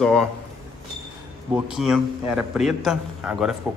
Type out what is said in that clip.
Ó, boquinha era preta, agora ficou